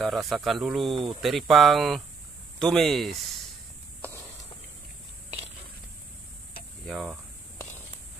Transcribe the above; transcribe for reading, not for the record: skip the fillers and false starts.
Kita rasakan dulu teripang tumis. Yo.